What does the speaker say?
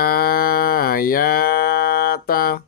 Ayata.